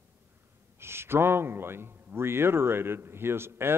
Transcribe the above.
Strongly reiterated his